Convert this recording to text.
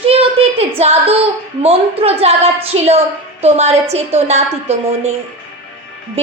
অতীত জাদু মন্ত্র জাগাচ্ছিল তোমার চেতনাতীত মনে।